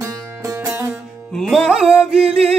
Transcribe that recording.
Mavili.